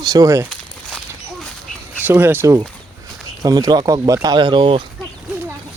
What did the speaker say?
શું હે, શું હે, શું? તો મિત્રો, આ કોક બતાવે રો.